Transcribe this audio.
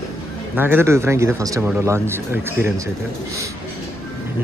నాకైతే to Frank ఇదే first time lounge experience అయితే.